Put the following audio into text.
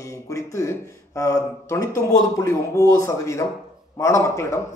குறித்து 99.9% மக்களிடம்.